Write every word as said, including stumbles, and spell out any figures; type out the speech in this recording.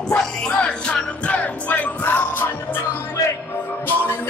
I'm just trying to make a way, trying to make a way.